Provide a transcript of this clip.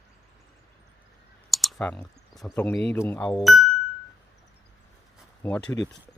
ฝั่งตรงนี้ลุงเอา หัวทิวลิป